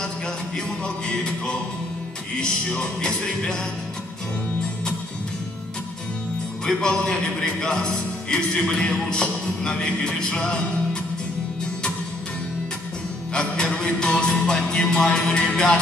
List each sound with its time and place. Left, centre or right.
0.8 s a man's voice: centre
6.6 s a man's voice: centre
13.3 s a man's voice: centre